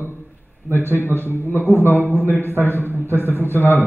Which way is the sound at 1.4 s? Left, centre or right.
Left.